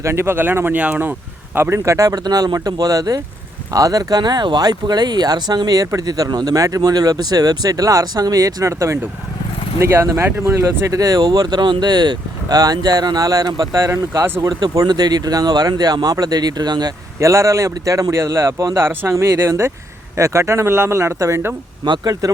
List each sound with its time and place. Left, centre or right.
0.0 s speech: right
1.8 s speech: right
13.7 s speech: right
14.8 s speech: right
17.2 s speech: right
21.8 s speech: right